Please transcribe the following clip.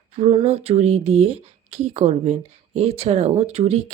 পুরনো চুড়ি দিয়ে কী করবেন? এছাড়াও চুড়ি।